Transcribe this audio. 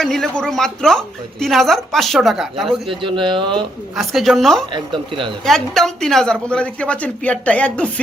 নিলে পড়বে মাত্র 3500 টাকা। তারপর আজকের জন্য আজকের জন্য একদম 3000। একদম 3000। বন্ধুরা দেখতে পাচ্ছেন পিয়ারটা একদম।